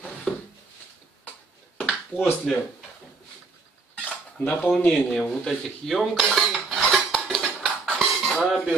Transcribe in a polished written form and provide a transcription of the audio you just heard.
После наполнения вот этих емкостей.